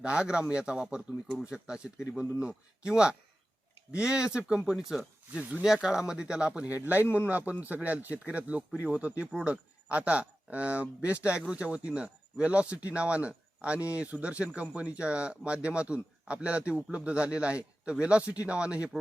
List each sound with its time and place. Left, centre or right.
0.0 s speech: centre
5.3 s a man's voice: centre